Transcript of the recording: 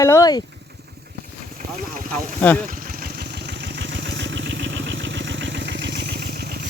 เลย เขามาเอาเขา เออ